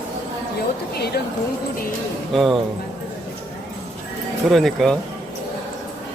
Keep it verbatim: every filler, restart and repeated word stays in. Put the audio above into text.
이게 어떻게 이런 동굴이 어. 그러니까.